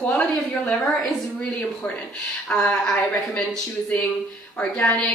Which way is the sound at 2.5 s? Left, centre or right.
Centre.